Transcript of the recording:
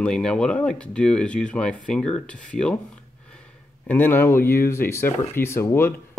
Now what I like to do is use my finger to feel, and then I will use a separate piece of wood.